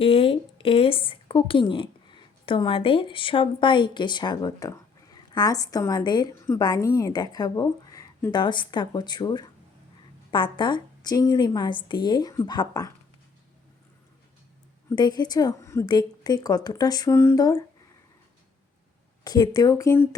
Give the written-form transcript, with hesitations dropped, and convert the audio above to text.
AS কুকিংয়ে তোমাদের সবাইকে স্বাগত। আজ তোমাদের বানিয়ে দেখাবো দস্তা কচুর পাতা চিংড়ি মাছ দিয়ে ভাপা। দেখেছ দেখতে কতটা সুন্দর, খেতেও কিন্তু।